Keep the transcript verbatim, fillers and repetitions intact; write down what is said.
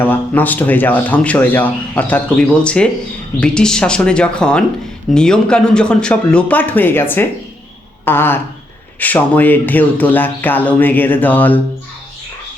যাওয়া, নষ্ট হয়ে যাওয়া, ধ্বংস হয়ে যাওয়া। অর্থাৎ কবি বলছে, ব্রিটিশ শাসনে যখন নিয়মকানুন যখন সব লোপাট হয়ে গেছে, আর সময়ের ঢেউ তোলা কালো মেঘের দল।